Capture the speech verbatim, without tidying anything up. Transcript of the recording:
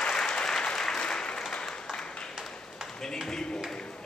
Many people